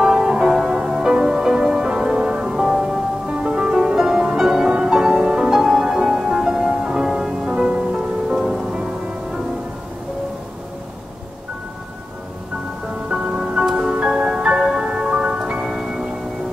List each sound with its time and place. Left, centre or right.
0.0 s music: centre
8.4 s rain on surface: centre
13.1 s music: centre